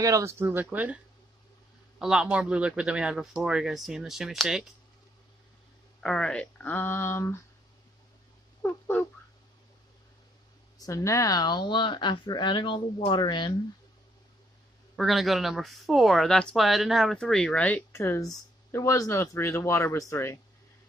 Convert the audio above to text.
Got all this blue liquid. A lot more blue liquid than we had before. You guys seen the shimmy shake? Alright, boop, boop. So now, after adding all the water in, we're going to go to number 4. That's why I didn't have a 3, right? Because there was no 3. The water was 3.